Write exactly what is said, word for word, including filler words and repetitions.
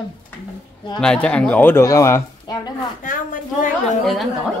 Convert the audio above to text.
Này chắc ăn gỏi được không ạ? Không, anh chưa ăn được. Ăn gỏi.